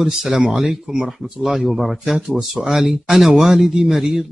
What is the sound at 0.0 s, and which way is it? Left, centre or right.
Speech, centre.